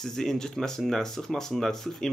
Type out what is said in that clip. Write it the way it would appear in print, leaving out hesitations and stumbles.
Sizi incitməsinlər, sıxmasınlar. Sırf.